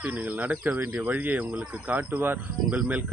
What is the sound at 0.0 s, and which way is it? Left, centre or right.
Speech, right.